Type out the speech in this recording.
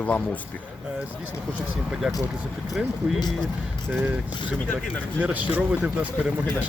Вам успіх. Звісно, хочу всім подякувати за підтримку і, скажімо так, не розчаровуйте в нас перемоги наших.